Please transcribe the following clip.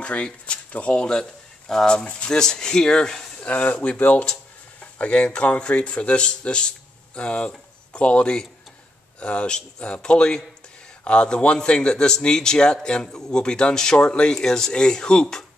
Concrete to hold it. This here we built, again, concrete for this quality pulley. The one thing that this needs yet and will be done shortly is a hoop.